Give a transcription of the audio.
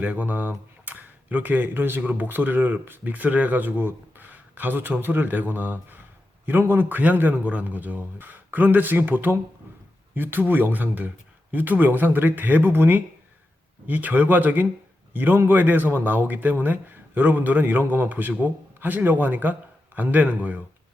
내거나 이렇게 이런 식으로 목소리를 믹스를 해가지고 가수처럼 소리를 내거나 이런 거는 그냥 되는 거라는 거죠. 그런데 지금 보통 유튜브 영상들이 대부분이 이 결과적인 이런 거에 대해서만 나오기 때문에 여러분들은 이런 것만 보시고 하시려고 하니까 안 되는 거예요.